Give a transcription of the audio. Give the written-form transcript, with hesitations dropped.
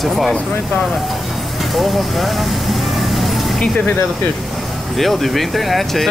Você fala. Experimentar, velho. Porra, velho. E quem teve a ideia do queijo? Eu, de ver a internet aí.